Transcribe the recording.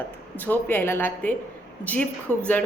झोप यायला लागते, जीभ खूप जड.